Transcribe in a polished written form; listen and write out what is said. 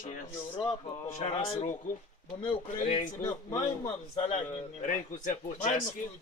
Європа Ще раз руку. Бо ми українці, ми маємо залежність. Ринку це по-чеськи.